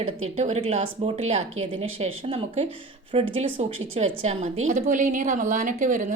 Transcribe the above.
എടുത്തിട്ട് ഒരു ഗ്ലാസ് ബോട്ടിലാക്കിയതിന് ശേഷം നമുക്ക് ഫ്രിഡ്ജിൽ സൂക്ഷിച്ച് വെച്ചാൽ മതി. അതുപോലെ ഇനി റമദാനൊക്കെ വരുന്ന